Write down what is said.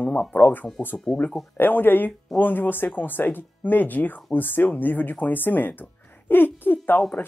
Numa prova de concurso público, é onde você consegue medir o seu nível de conhecimento. E que tal para